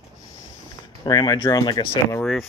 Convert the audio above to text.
Ran my drone, like I said, on the roof.